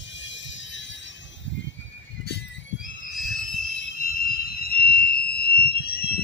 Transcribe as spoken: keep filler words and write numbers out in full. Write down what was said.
(no speech)